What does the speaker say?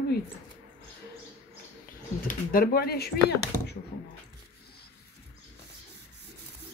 يدو. نضربوا عليه شوية، شوفوا معايا.